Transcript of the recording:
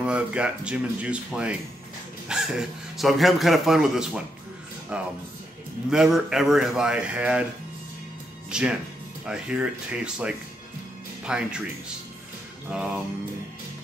I've got Gin and Juice playing. So I'm having kind of fun with this one. Never ever have I had gin. I hear it tastes like pine trees.